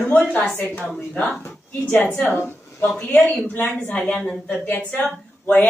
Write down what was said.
अनमोल cassette हा मुलगा की ज्याचं कॉक्लिअर इम्प्लांट झाल्यानंतर त्याच्या वया.